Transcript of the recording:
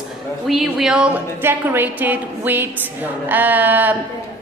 We will decorate it with.